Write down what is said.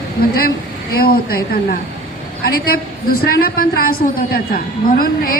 म्हणजे हे होत आहे त्यांना आणि ते दुसऱ्यांना पण त्रास होतो त्याचा, म्हणून हे.